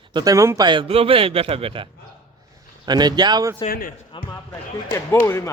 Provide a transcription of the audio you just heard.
તો તમે અમ્પાયર બરોબર અહીં બેઠા બેઠા. અને ગયા વર્ષે ને આમાં આપણે ક્રિકેટ બહુ રમ્યા.